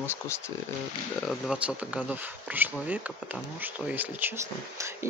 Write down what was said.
Искусстве 20-х годов прошлого века, потому что, если честно, и